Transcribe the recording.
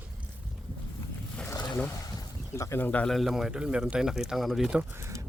Ayan o. Laki ng dala nila mga idol. Meron tayong nakitang ano dito.